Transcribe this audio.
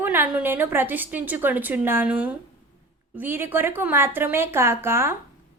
నన్ను నేను ప్రతిష్ఠించుకొనుచున్నాను. వీరి కొరకు మాత్రమే కాక.